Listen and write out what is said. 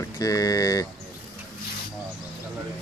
Perché.